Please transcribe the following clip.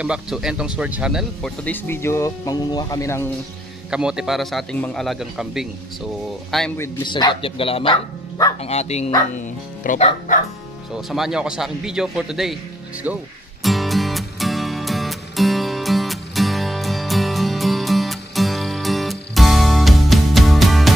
Welcome back to Entong's World Channel. For today's video, mangunguha kami ng kamote para sa ating mga alagang kambing. So, I'm with Mr. Jep Jep Galamay, ang ating tropa. So, samahan niyo ako sa aking video for today. Let's go!